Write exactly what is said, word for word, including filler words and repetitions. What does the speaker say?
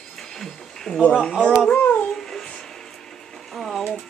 One more round. Oh, I want.